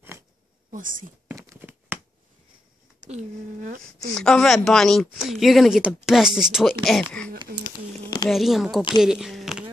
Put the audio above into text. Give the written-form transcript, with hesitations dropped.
We'll see. Alright, Bonnie, you're gonna get the bestest toy ever. Ready? I'm gonna go get it.